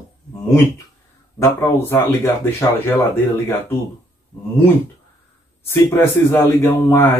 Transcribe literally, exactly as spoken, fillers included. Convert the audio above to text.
Muito. Dá para usar, ligar, deixar a geladeira ligar tudo? Muito. Se precisar ligar um ar